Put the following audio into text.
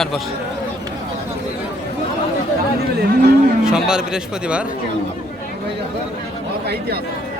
হাট বসে সোমবার, বৃহস্পতিবার।